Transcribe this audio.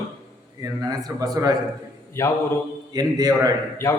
ನನ್ನ ಹೆಸರು ಬಸವರಾಜ್ ಅಂತೇಳಿ. ಯಾವ ಊರು? ಎನ್ ದೇವರಹಳ್ಳಿ. ಯಾವ?